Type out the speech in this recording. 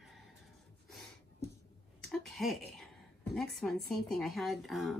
Okay, next one, same thing. I had